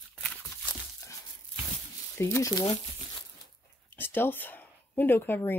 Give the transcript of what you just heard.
The usual stealth window covering.